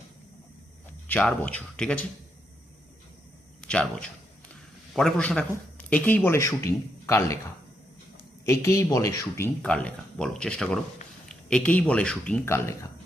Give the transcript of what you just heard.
4 বছর, ঠিক আছে, 4 বছর। পরের প্রশ্ন দেখো, একেই বলে শুটিং কার লেখা? একেই বলে শুটিং কার লেখা? বলো, চেষ্টা করো। একেই বলে শুটিং কার লেখা?